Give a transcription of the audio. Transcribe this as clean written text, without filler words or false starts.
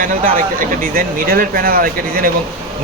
প্যানেলটা আরেকটা একটা ডিজাইন, মিডলের প্যানেল আরেকটা ডিজাইন এবং।